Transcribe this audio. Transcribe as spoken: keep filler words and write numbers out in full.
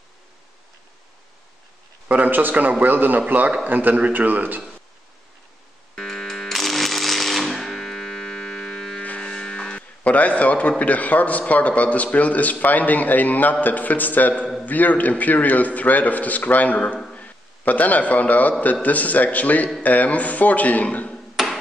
But I'm just gonna weld in a plug and then redrill it. What I thought would be the hardest part about this build is finding a nut that fits that weird imperial thread of this grinder. But then I found out that this is actually M fourteen.